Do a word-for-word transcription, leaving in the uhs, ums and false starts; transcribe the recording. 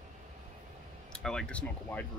I like to smoke a wide